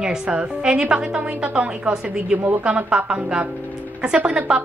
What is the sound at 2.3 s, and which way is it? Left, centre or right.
Speech, right.